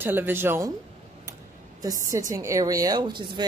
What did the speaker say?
Television, the sitting area, which is very